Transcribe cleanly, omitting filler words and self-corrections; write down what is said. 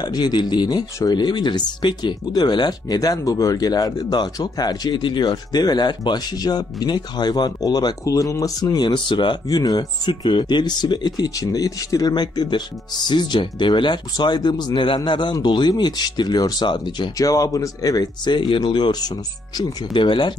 Tercih edildiğini söyleyebiliriz. Peki bu develer neden bu bölgelerde daha çok tercih ediliyor? Develer başlıca binek hayvan olarak kullanılmasının yanı sıra yünü, sütü, derisi ve eti için de yetiştirilmektedir. Sizce develer bu saydığımız nedenlerden dolayı mı yetiştiriliyor sadece? Cevabınız evetse yanılıyorsunuz. Çünkü develer